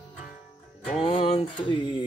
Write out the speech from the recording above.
One, please.